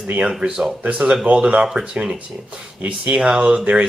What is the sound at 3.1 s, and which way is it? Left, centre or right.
Speech, right.